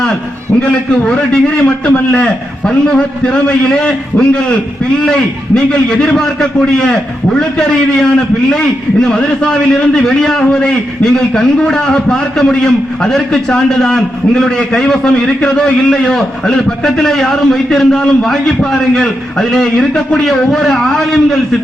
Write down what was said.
உங்களுக்கு ஒரு டிகிரி மட்டுமல்ல, பன்முக திறமையிலே உங்கள் பிள்ளை, நீங்கள் எதிர்பார்க்கக்கூடிய ஒழுக்க ரீதியான பிள்ளை இந்த மதரசாவில் இருந்து வெளியாகுவதை நீங்கள் கண்கூடாக பார்க்க முடியும். அதற்கு சான்றுதான் உங்களுடைய கைவசம் இருக்கிறதோ இல்லையோ, அல்லது பக்கத்திலே யாரும் வைத்திருந்தாலும் வாங்கி பாருங்கள். அதிலே இருக்கக்கூடிய ஒவ்வொரு ஆலிம்கள்.